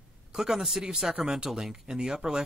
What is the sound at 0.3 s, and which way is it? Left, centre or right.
Speech, centre.